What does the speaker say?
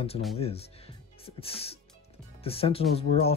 Sentinel is. It's the Sentinels, we're all